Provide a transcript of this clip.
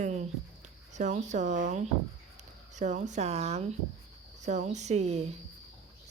1 22 23 24.